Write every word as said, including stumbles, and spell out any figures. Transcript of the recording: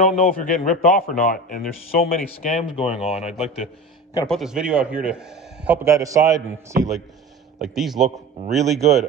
Don't know if you're getting ripped off or not, and there's so many scams going on. I'd like to kind of put this video out here to help a guy decide and see, like, like these look really good.